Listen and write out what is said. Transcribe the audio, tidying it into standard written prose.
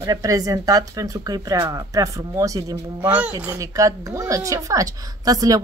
Reprezentat pentru că e prea, prea frumos, e din bumbac, e delicat. Bună, ce faci? Stai să le iau.